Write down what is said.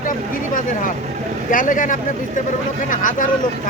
গিরিবাজের হাট গেলে গান আপনি বুঝতে পারবেন, ওখানে হাজারো লোক।